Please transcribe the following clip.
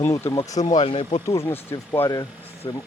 Гнути максимальної потужності в парі з цим.